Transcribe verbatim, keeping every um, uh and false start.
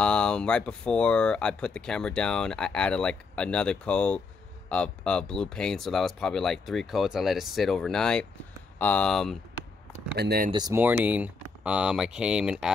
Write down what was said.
Um, right before I put the camera down, I added like another coat of, of blue paint. So that was probably like three coats. I let it sit overnight. Um, and then this morning, um, I came and added.